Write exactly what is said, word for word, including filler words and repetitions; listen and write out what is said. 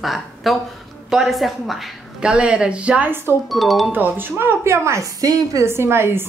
Então, bora se arrumar. Galera, já estou pronta, ó. Vesti uma roupinha mais simples, assim, mais